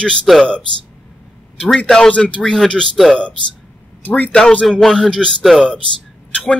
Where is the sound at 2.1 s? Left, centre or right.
Left.